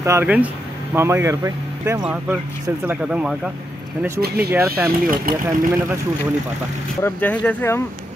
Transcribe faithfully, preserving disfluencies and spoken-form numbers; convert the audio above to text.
तारगंज मामा के घर पे, वहाँ पर सिलसिला ख़त्म वहाँ का। मैंने शूट नहीं किया यार, फैमिली होती है, फैमिली में ना तो शूट हो नहीं पाता। और अब जैसे जैसे हम।